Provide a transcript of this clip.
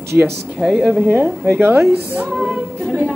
GSK over here. Hey guys. Hi.